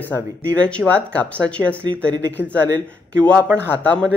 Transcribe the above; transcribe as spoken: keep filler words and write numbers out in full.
असावी. दिव्याची वात कापसाची असली तरी देखील चालेल किंवा आपण हातामध्ये.